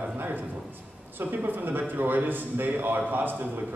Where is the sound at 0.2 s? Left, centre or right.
Right.